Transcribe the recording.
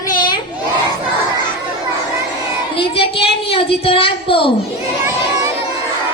নিজেকে নিয়োজিত রাখবো।